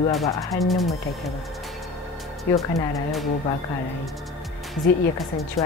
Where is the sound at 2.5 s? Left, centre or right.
Centre.